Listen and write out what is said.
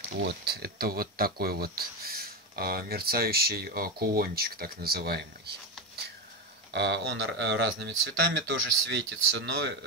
Вот, это вот такой вот мерцающий кулончик, так называемый. Он разными цветами тоже светится, но